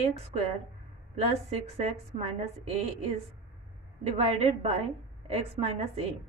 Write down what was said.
X square plus 6x minus a is divided by x minus a.